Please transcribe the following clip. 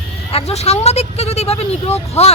একজন সাংবাদিককে যদি এভাবে নিগ্রহ হয়।